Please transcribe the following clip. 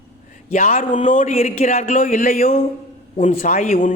யார் உன்னோடு இருக்கிறார்களோ இல்லையோ, உன் சாயி உன்.